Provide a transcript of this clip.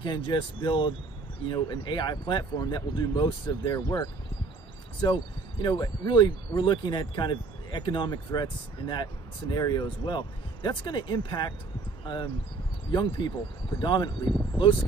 Can just build, an AI platform that will do most of their work. So, really we're looking at kind of economic threats in that scenario as well. That's going to impact young people predominantly, low